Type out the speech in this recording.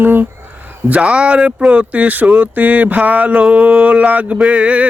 যার প্রতিশ্রুতি ভালো লাগবে।